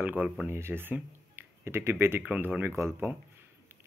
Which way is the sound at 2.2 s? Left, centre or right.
Centre.